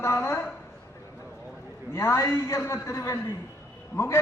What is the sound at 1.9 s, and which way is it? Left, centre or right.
A man's voice, left.